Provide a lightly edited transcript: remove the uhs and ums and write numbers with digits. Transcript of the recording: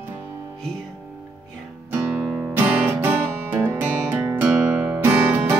Here, yeah.